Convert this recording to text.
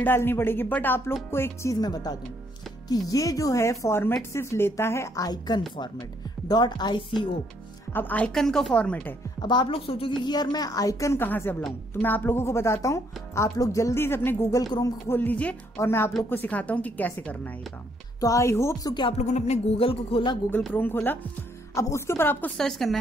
डालनी पड़ेगी। बट आप लोग को एक चीज मैं बता दूं कि ये जो है फॉर्मेट सिर्फ लेता है icon format .ico। अब आइकन का फॉर्मेट है। अब आप लोग सोचोगे कि यार मैं आइकन कहाँ से अब लाऊं, तो मैं आप लोगों को बताता हूँ। आप लोग जल्दी से अपने गूगल क्रोम को खोल लीजिए और मैं आप लोग को सिखाता हूँ कि कैसे करना है ये काम। तो I hope so कि आप लोगों ने अपने गूगल को खोला, गूगल क्रोम खोला। अब उसके ऊपर आपको सर्च करना है।